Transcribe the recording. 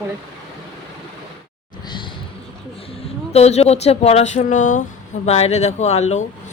তোজো করছে পড়াশুনো, বাইরে দেখো আলো।